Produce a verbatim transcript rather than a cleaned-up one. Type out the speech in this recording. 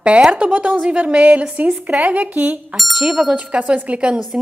Aperta o botãozinho vermelho, se inscreve aqui, ativa as notificações clicando no sininho.